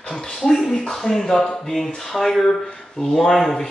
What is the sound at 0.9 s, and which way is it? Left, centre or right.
Speech, centre.